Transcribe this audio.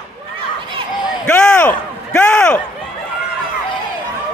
Go! Go!